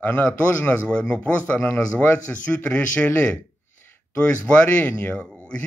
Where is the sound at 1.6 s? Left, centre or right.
Left.